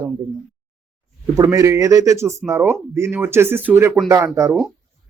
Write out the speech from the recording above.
ఉంటుంది. ఇప్పుడు మీరు ఏదైతే చూస్తున్నారో దీన్ని వచ్చేసి సూర్యకుండ అంటారు.